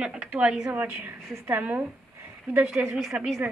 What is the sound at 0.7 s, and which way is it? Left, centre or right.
A woman's voice, right.